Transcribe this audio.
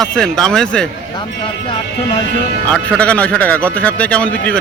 আছেন, দাম হয়েছে? দাম চাচ্ছে 800 900। 800 টাকা 900 টাকা। গত সপ্তাহে কেমন বিক্রি?